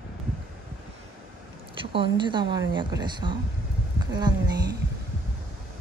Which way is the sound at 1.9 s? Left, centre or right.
Centre.